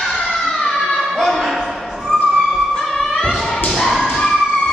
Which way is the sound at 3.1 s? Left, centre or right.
Centre.